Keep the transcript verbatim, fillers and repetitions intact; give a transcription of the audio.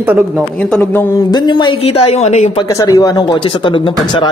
Tunog, no? Yung tunog nung, dun yung makikita yung ano, yung pagkasariwa ng kotse sa tunog ng pagsara.